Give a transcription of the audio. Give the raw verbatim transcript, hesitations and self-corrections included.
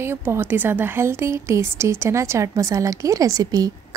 बहुत ही ज़्यादा healthy tasty चना चाट मसाला की रेसिपी।